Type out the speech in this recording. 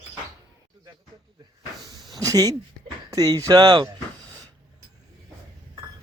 এইসব।